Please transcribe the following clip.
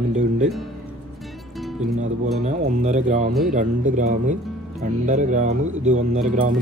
ഉണ്ട്. പിന്നെ അതുപോലെ തന്നെ 1.5 gram, 2 gram, 2.5 gram, ഇത് 1.5 ഗ്രാം.